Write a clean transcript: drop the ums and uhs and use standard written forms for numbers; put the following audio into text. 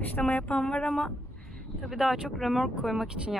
Doğaçlama yapan var ama tabii daha çok römork koymak için.